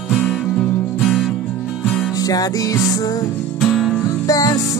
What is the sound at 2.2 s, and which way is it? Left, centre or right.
Music, left.